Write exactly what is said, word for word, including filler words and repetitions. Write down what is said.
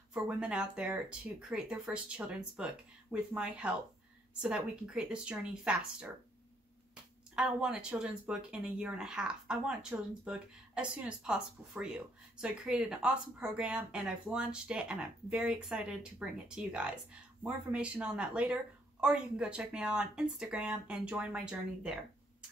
for women out there to create their first children's book with my help so that we can create this journey faster. I don't want a children's book in a year and a half. I want a children's book as soon as possible for you. So I created an awesome program and I've launched it and I'm very excited to bring it to you guys. More information on that later, or you can go check me out on Instagram and join my journey there.